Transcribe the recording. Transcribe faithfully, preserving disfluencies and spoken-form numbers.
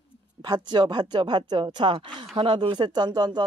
봤죠, 봤죠, 봤죠. 자, 하나, 둘, 셋, 짠, 짠, 짠.